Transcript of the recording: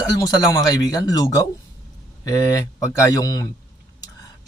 Almusal lang mga kaibigan, lugaw. Eh, pagka yung